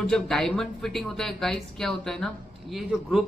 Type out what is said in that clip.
जब diamond fitting होता है गाइस, क्या होता है ना, ये जो ग्रुप